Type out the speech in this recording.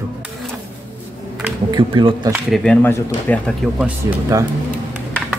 O que o piloto tá escrevendo, mas eu tô perto aqui, eu consigo, tá?